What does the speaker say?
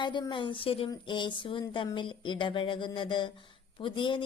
മനുഷ്യരും യേശുവും തമ്മിൽ ഇടപഴകുന്നത് പുതിയ.